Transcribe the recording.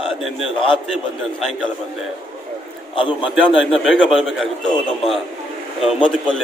ನಿನ್ನೆ ರಾತ್ರಿ ಬಂದೆ, ಸಾಯಂಕಾಲ ಬಂದೆ. ಅದು ಮಧ್ಯಾಹ್ನ ಇನ್ನೂ ಬೇಗ ಬರಬೇಕಾಗಿತ್ತು. ನಮ್ಮ ಮೋತಕಪಲ್ಲಿ.